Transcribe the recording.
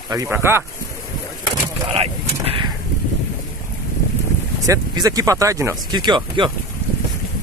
Vai vir pra cá? Caralho. Senta, pisa aqui pra trás, Dinelson. Aqui, aqui, ó. Aqui, ó.